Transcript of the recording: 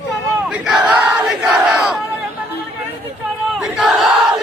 ಧಿಕ್ಕಾರ, ಧಿಕ್ಕಾರ.